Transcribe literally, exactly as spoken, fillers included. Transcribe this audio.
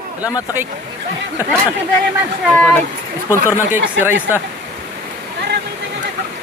Salamat sa cake. Thank you very much, Rai. Sponsor ng cake si Raisa.